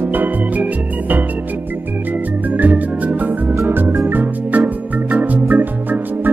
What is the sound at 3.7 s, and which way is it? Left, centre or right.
Music, right.